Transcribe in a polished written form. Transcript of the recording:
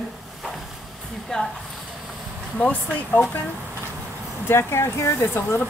You've got mostly open deck out here. There's a little